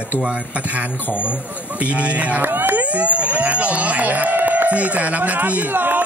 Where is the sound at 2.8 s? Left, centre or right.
Right.